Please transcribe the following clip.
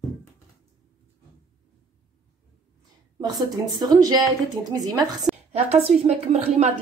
ما خصها تكنت تغنجاي تكنت ميزي ما تخص. هاكا سويت ما كمل خلي.